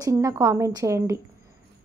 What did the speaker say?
చిన్న కామెంట్ చేయండి.